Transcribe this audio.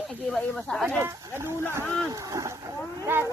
Nag-iba-iba sa ano. Nalulaan.